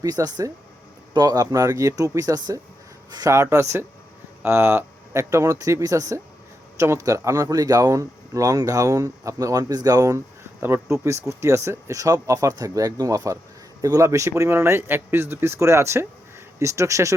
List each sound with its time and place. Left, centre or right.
0.0 s speech: right
3.3 s speech: right